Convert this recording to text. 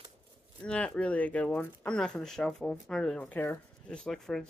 Not really a good one. I'm not going to shuffle. I really don't care. Just look for